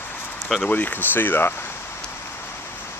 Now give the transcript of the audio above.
Don't know whether you can see that.